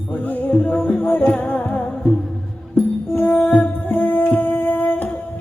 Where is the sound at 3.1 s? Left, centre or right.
Left.